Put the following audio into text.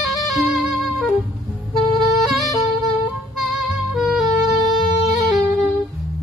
(no speech)